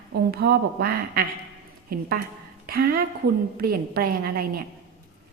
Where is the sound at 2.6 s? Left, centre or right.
Right.